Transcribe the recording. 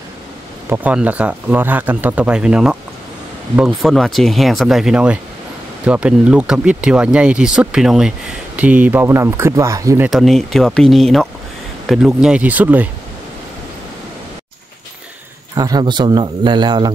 ພັກຜ່ອນແລ້ວກໍລໍຖ້າກັນຕອນຕໍ່ໄປພີ່ນ້ອງເນາະ. ເບິ່ງຝົນວ່າຊິແຮງສ່ຳໃດພີ່ນ້ອງເອີຍ. ຖືວ່າເປັນລູກທຳອິດທີ່ວ່າໃຫຍ່ທີ່ສຸດພີ່ນ້ອງເອີຍ ທີ່ບ່າວບຸນນຳຄິດວ່າຢູ່ໃນຕອນນີ້ ທີ່ວ່າປີນີ້ເນາະ ເປັນລູກໃຫຍ່ທີ່ສຸດເລີຍ. ທ່ານຜູ້ຊົມເນາະ ແລະແລ້ວຫຼັງ